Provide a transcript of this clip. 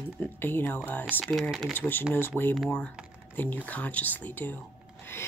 You know, spirit, intuition knows way more than you consciously do.